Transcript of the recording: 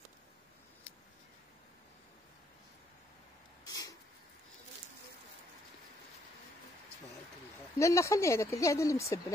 تبارك الله. لا لا خلي هذاك اللي هذا اللي مسبل.